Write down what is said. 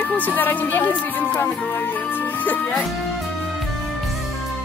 Ехала сюда ради мельницы и венка на голове. Я.